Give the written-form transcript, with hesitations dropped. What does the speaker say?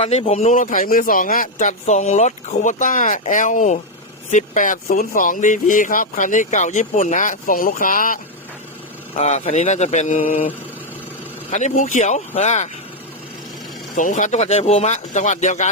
วันนี้ผมนุรถไถมือสองฮะ จัดส่งรถคูโบต้า L 1802 DT ครับ คันนี้เก่าญี่ปุ่นนะฮะส่งลูกค้า คันนี้น่าจะเป็น คันนี้ภูเขียว ส่งลูกค้าจังหวัดชัยภูมิฮะจังหวัดเดียวกัน